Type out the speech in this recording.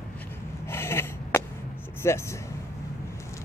Success.